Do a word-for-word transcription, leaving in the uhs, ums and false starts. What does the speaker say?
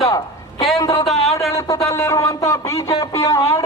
ಕೇಂದ್ರದ ಆಡಳಿತದಲ್ಲಿರುವಂತಹ ಬಿಜೆಪಿಯ.